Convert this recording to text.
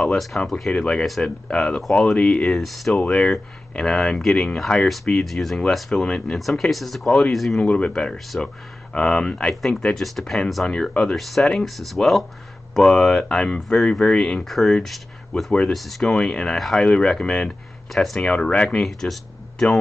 Less complicated. Like I said, the quality is still there, and I'm getting higher speeds using less filament, and in some cases the quality is even a little bit better. So I think that just depends on your other settings as well, but I'm very, very encouraged with where this is going, and I highly recommend testing out Arachne. Just